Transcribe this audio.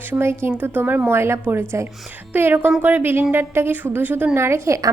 সময় কিন্তু তোমার ময়লা পড়ে যায়। তো এরকম করে ব্লেন্ডারটাকে শুধু শুধু না রেখে।